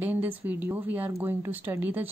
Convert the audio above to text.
In this video we are going to study the